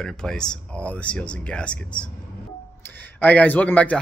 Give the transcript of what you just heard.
And replace all the seals and gaskets. All right, guys, welcome back to